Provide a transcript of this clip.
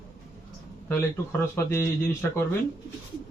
তাহলে একটু খরচপাতি এই জিনিসটা করবেন।